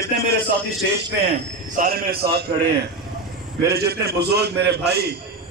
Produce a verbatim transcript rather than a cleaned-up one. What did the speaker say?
जितने मेरे साथी स्टेज पे हैं, सारे मेरे साथ खड़े हैं, मेरे जितने बुजुर्ग, मेरे भाई।